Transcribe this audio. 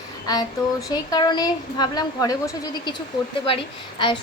তো সেই কারণে ভাবলাম ঘরে বসে যদি কিছু করতে পারি।